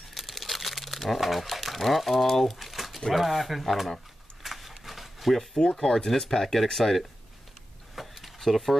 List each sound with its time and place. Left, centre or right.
0.1 s crumpling: centre
1.1 s speech: centre
4.4 s a sound: centre
5.5 s speech: left
6.3 s speech: centre
7.9 s a sound: centre
8.4 s speech: centre